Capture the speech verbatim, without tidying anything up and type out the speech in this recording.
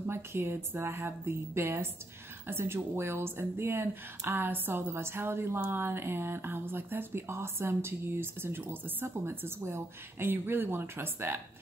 My kids that I have the best essential oils, and then I saw the Vitality line and I was like, that'd be awesome to use essential oils as supplements as well, and you really want to trust that.